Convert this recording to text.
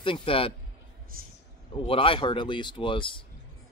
Think that what I heard at least was